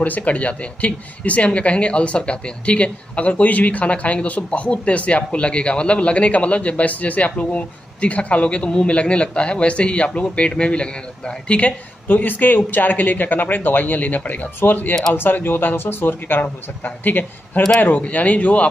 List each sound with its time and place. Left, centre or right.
0.0 s speech: left
12.1 s speech: left
17.7 s speech: left